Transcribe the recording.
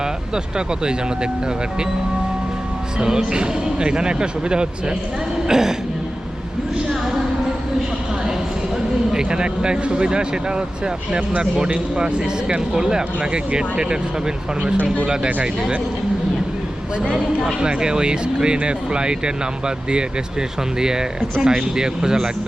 10টা কত এই জন্য দেখতে হবে আর কি। সো এখানে একটা সুবিধা হচ্ছে, এখানে একটা সুবিধা সেটা হচ্ছে আপনি আপনার boarding pass scan করলে আপনাকে গেট টেটের সব ইনফরমেশনগুলো দেখাই দিবে। আপনাকে ওই স্ক্রিনে ফ্লাইটের নাম্বার দিয়ে, ডেস্টিনেশন দিয়ে, টাইম দিয়ে খোঁজা লাগবে।